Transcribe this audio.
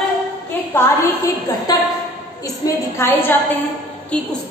के कार्य के घटक इसमें दिखाए जाते हैं कि उस।